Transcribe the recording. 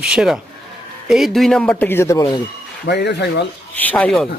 সেরা। এই 2 নাম্বারটা কি যেতে বলেন আগে? ভাই এটা সাইওয়াল। শাহিওয়াল।